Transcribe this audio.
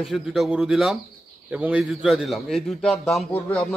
দুইটা গরু দিলাম এবং এই দুইটা দিলাম। এই দুইটার দাম পড়বে আপনার।